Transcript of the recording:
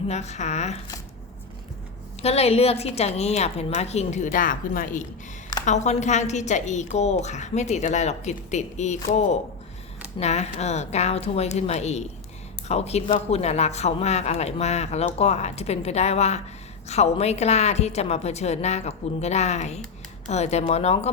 นะคะ ก็เลยเลือกที่จะเงียบเห็นไหมคิงถือดาบขึ้นมาอีก เขาค่อนข้างที่จะอีโก้ค่ะ ไม่ติดอะไรหรอกติดอีโก้ นะเออเก้าถ้วยขึ้นมาอีก เขาคิดว่าคุณรักเขามากอะไรมาก แล้วก็อาจจะเป็นไปได้ว่า เขาไม่กล้าที่จะมาเผชิญหน้ากับคุณก็ได้ เออแต่หมอน้องก็